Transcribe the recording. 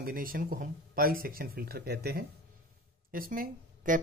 Combination को हम पाई section filter कहते हैं। इसमें।